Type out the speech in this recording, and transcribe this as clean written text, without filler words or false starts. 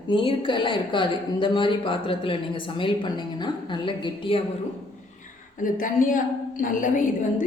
நீருக்கெல்லாம் இருக்காது. இந்த மாதிரி பாத்திரத்தில் நீங்கள் சமையல் பண்ணிங்கன்னா நல்லா கெட்டியாக வரும். அந்த தண்ணியாக நல்லாவே இது வந்து.